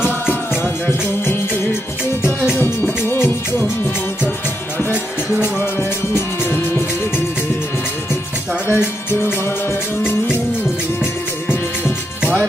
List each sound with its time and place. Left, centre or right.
0.8 s music: left
8.6 s music: left